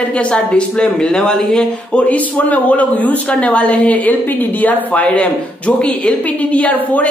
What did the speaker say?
के साथ डिस्प्ले मिलने वाली है। और इस फोन में वो लोग यूज करने वाले हैं LPDDR5 RAM, जो कि LPDDR4X।